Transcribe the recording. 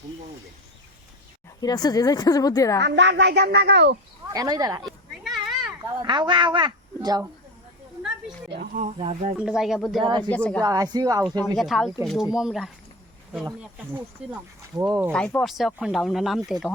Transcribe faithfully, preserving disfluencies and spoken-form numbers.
হিরাছে যে যাইতেছে বুদ্ধিরা। আমরা আর যাইতাম না গো। এনই দাঁড়া। আওগা আওগা। যাও, আমরা জায়গা বুদ্ধি গেছে গা। আসি আউসে। আমাকে থাল তুল দমু আমরা। ও। তাই পড়ছে অখন ডাউন নামতে তখন।